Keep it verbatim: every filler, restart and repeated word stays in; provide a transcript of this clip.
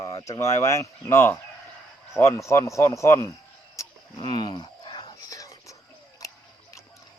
จักหน่อยบ้างเนาะ คนคนคนคน อืม